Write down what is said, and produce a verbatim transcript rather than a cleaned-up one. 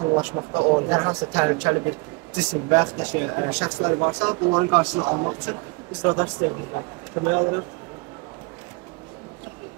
Yaxınlaşmaqda olan hər hansısa təhlükəli bir cisim və yaxud da ki, şəxslər varsa, bunların qarşısını almaq üçün biz radar sistemimizdən kömək alırıq.